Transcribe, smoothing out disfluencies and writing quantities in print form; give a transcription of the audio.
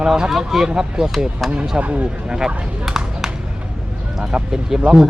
เราครับน้องเกมครับตัวเสิร์ฟของหนุ่มชาบูนะครับ มาครับเป็นเกมล็อก